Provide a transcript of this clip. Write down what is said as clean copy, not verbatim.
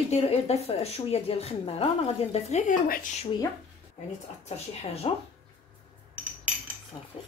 يضيف شوية ديال الخماره، أنا غادي نضيف غير واحد شوية يعني تأثر شي حاجة صافي.